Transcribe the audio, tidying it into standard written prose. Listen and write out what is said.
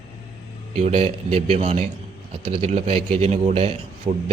ഇവിടെ ലഭ്യമാണ്. അത്തരത്തിലുള്ള പാക്കേജിന് കൂടെ ഫുഡ്.